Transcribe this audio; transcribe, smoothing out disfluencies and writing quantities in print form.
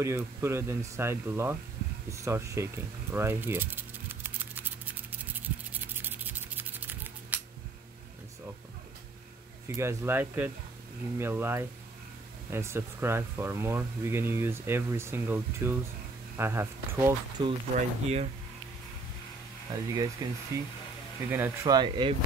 You put it inside the lock, it starts shaking right here. It's open. If you guys like it, give me a like and subscribe for more. We're gonna use every single tools. I have 12 tools right here. As you guys can see, we're gonna try every